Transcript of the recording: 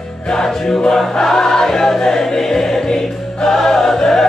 God, you are higher than any other.